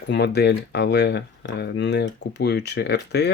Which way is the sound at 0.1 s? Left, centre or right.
Left.